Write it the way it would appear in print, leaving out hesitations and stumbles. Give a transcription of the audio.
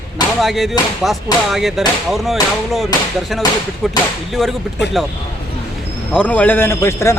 ನಾವು ಹಾಗೆ ಇದೀವಿ, ನಮ್ಮ ಬಾಸ್ ಕೂಡ ಹಾಗೆ ಇದ್ದಾರೆ. ಅವ್ರನ್ನೂ ಯಾವಾಗಲೂ ದರ್ಶನ್ ಅವರಿಗೆ ಬಿಟ್ಕೊಟ್ಟಿಲ್ಲ, ಇಲ್ಲಿವರೆಗೂ ಬಿಟ್ಕೊಟ್ಟಿಲ್ಲ ಅವರು. ಅವ್ರನ್ನೂ ಒಳ್ಳೇದನ್ನೇ ಬಯಸ್ತಾರೆ.